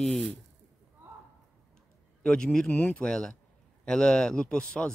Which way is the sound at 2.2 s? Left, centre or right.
Centre.